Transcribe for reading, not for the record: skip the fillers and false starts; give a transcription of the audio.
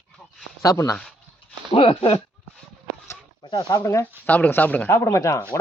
சாப்பிட்ணா. மச்சான் சாப்பிடுங்க. சாப்பிடுங்க சாப்பிடுங்க. சாப்பிடு மச்சான்.